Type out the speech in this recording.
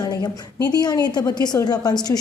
ஆணையம். நிதி ஆணையத்தை பற்றி சொல்கிற கான்ஸ்டியூஷன்.